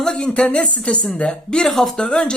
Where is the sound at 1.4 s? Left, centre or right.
Centre.